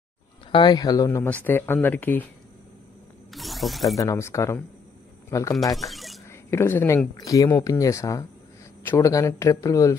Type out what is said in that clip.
Hi, hello, నమస్తే అందరికీ ఒక పెద్ద నమస్కారం. Welcome back. ఈరోజు అయితే నేను గేమ్ ఓపెన్ చేసా, చూడగానే ట్రిపుల్.